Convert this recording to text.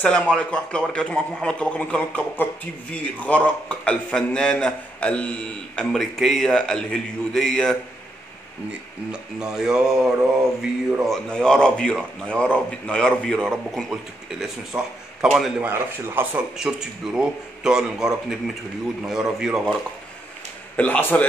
السلام عليكم ورحمة الله وبركاته، معكم محمد كباكا من قناة كباكا TV. غرق الفنانة الأمريكية الهوليوديه نيارا فيرا، يا رب أكون قلت الاسم صح. طبعا اللي ما يعرفش اللي حصل، شرطه بيرو تعلن غرق نجمه هوليود نيارا فيرا غرقا. اللي حصل.